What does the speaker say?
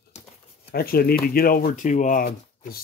Actually, I need to get over to the